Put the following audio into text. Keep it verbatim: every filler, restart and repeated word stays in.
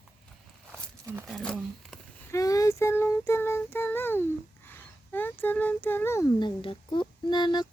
Akong talong. Ay, talong, talong, talong. Ah, talong, talong. Nagdako na na.